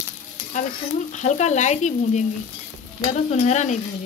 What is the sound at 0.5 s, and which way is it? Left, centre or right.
Speech, left.